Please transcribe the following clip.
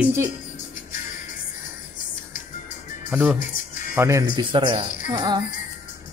Ci. Aduh, oh ini yang di teaser ya. Heeh.